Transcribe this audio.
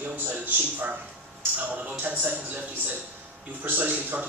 The outside of the sheep farm, and with about 10 seconds left he said, "You've precisely 30